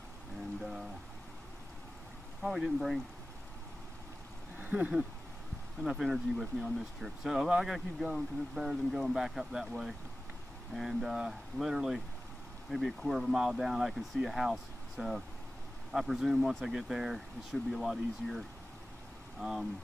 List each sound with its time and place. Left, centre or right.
0.6 s a sound: centre
2.4 s speech: centre
4.6 s speech: right
5.9 s speech: centre
19.4 s speech: centre